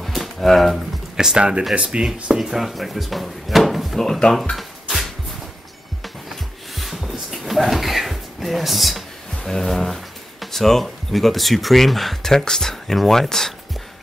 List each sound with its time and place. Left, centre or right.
0.0 s a sound: centre
1.1 s speech: centre
2.3 s speech: centre
4.0 s speech: centre
4.6 s music: centre
6.8 s a sound: centre
9.4 s speech: centre
12.2 s speech: centre